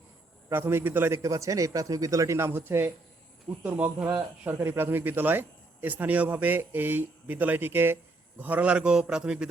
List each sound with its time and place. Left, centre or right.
0.5 s a man's voice: right
1.2 s a man's voice: right; by 9.5 s centre